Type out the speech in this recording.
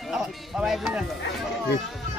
Bye bye.